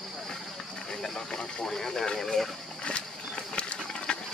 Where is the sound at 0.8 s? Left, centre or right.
Centre.